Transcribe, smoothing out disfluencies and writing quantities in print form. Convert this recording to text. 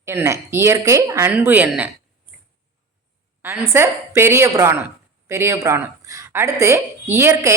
என்ன? இயற்கை அன்பு என்ன? ஆன்சர் பெரிய புராணம். பெரிய புராணம். அடுத்து இயற்கை.